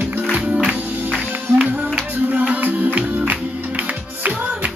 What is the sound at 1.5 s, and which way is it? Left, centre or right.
Music, right.